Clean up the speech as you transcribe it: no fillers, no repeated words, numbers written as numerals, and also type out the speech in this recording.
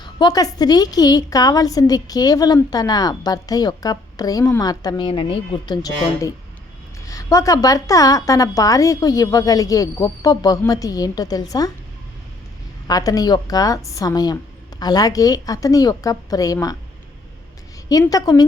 ఒక స్త్రీకి కావాల్సింది కేవలం తన భర్త యొక్క ప్రేమ మాత్రమేనని గుర్తుంచుకోండి. ఒక భర్త తన భార్యకు ఇవ్వగలిగే గొప్ప బహుమతి ఏంటో తెలుసా? అతని యొక్క సమయం, అలాగే అతని యొక్క ప్రేమ. ఇంతకు.